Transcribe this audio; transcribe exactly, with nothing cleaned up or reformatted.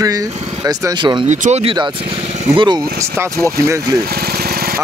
Extension, we told you that we're going to start work immediately.